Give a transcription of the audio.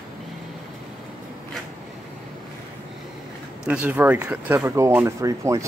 This is very typical on the 3.6.